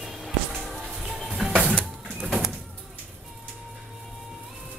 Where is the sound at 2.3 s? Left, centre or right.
Centre.